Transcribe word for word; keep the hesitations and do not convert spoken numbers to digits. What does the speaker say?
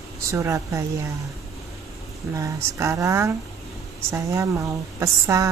Surabaya. Nah, sekarang saya mau pesan.